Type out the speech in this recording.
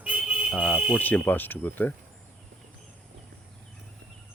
পশ্চিম পাশটুকুতে।